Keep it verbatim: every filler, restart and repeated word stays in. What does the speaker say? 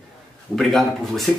Obrigado por você.